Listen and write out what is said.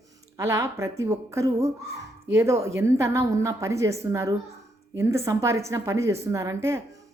అలా ప్రతి ఒక్కరూ ఏదో ఎంతన్నా ఉన్న పని చేస్తున్నారు, ఎంత సంపాదించినా పని చేస్తున్నారంటే.